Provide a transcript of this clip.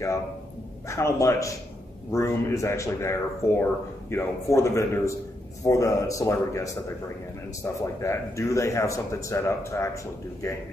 How much room is actually there for, you know, for the vendors, for the celebrity guests that they bring in and stuff like that? Do they have something set up to actually do gaming?